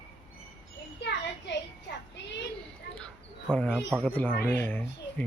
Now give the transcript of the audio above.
பாருங்கள், பக்கத்தில் அப்படியே.